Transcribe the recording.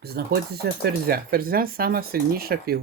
Знаходиться ферзя. Ферзя сама сильніша фігура.